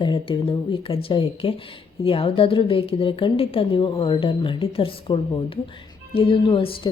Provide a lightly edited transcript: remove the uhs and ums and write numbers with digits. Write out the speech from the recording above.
ಹೇಳ್ತೀವಿ ನಾವು ಈ ಕಜ್ಜಾಯಕ್ಕೆ. ಇದು ಯಾವುದಾದ್ರೂ ಬೇಕಿದ್ದರೆ ಖಂಡಿತ ನೀವು ಆರ್ಡರ್ ಮಾಡಿ ತರಿಸ್ಕೊಳ್ಬೋದು. ಇದನ್ನು ಅಷ್ಟೇ.